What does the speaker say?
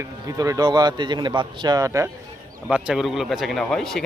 ভিতরে ডগাতে যেখানে বাচ্চা গরুগুলো বেচা কেনা হয় সেখানে।